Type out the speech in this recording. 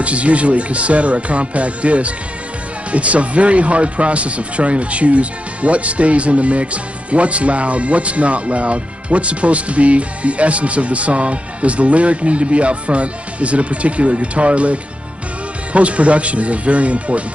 Which is usually a cassette or a compact disc, it's a very hard process of trying to choose what stays in the mix, what's loud, what's not loud, what's supposed to be the essence of the song, does the lyric need to be out front, is it a particular guitar lick? Post-production is a very important